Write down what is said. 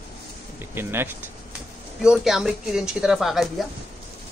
देखिए next pure cambric की range की तरफ आ गए भैया।